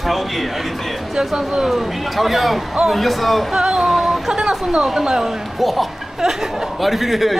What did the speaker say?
자욱이 알겠지? 지혁 선수. 자욱이 형 이겼어. 카데나스 홈런 어땠나요 오늘? 와, 말이 필요해요.